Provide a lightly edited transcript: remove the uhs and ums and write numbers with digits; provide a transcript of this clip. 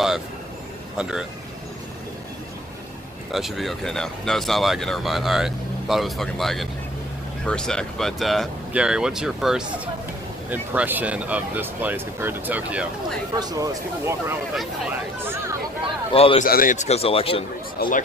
500. That should be okay now. No, it's not lagging. Never mind. All right. Thought it was fucking lagging for a sec. But Gary, what's your first impression of this place compared to Tokyo? First of all, there's people walking around with like flags. Well, I think it's because of election.